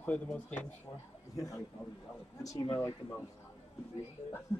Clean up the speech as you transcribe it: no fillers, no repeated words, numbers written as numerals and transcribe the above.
Play the most games for? The team I like the most.